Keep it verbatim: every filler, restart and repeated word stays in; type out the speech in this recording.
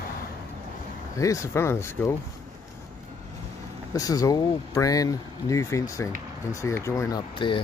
Here's the front of the school. This is all brand new fencing. You can see a join up there.